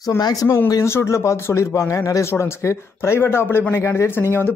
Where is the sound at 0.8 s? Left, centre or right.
Left.